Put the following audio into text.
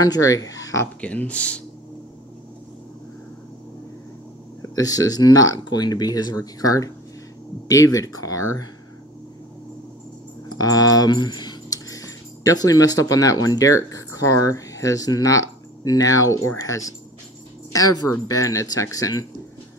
Andre Hopkins. This is not going to be his rookie card. David Carr. Definitely messed up on that one. Derek Carr has not now or has ever been a Texan.